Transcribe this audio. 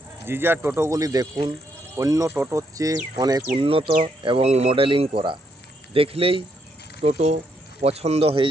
জিজা টোটোগুলি দেখুন, অন্য টোটোর চেয়ে অনেক উন্নত এবং মডেলিং করা। দেখলেই টোটো পছন্দ হয়ে।